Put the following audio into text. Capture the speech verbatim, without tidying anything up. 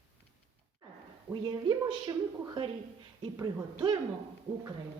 Уявімо, що ми кухарі і приготуємо українську.